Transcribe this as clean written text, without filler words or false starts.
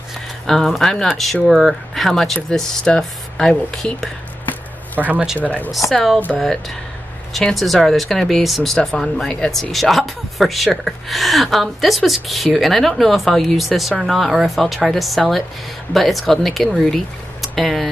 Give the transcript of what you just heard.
I'm not sure how much of this stuff I will keep or how much of it I will sell, but chances are there's going to be some stuff on my Etsy shop for sure. This was cute, and I don't know if I'll use this or not, or if I'll try to sell it, but it's called Nick and Rudy, and